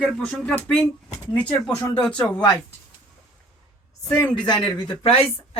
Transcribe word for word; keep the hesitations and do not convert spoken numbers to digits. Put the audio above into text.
পোর্শনটা পিঙ্ক, নিচের পোর্শনটা হচ্ছে হোয়াইট, সেম ডিজাইনের ভিতর। প্রাইস।